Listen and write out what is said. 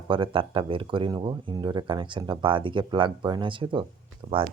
পরে তারটা বের করে নেবো। ইনডোরের কানেকশানটা বাঁ দিকে প্লাগ পয়েন্ট আছে, তো বাঁ।